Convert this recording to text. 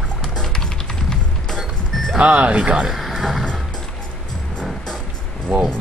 Ah, he got it. Whoa.